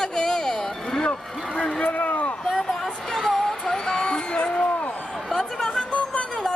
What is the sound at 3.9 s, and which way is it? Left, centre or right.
Music, left.